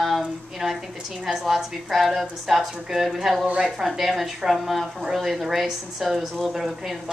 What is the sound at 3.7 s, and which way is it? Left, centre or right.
A woman's voice, centre.